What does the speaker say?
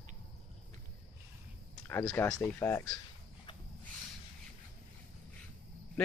I just gotta stay facts.